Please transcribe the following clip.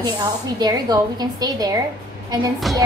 Okay, there you go. We can stay there and then see.